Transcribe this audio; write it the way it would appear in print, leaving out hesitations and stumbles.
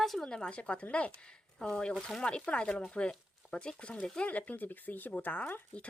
하신 분들만 아실 것 같은데 이거 정말 이쁜 아이들로만 구성되진 랩핑즈 믹스 25장.